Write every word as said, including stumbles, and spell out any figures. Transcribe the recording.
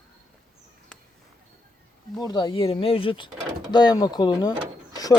Burada yeri mevcut. Dayama kolunu şöyle.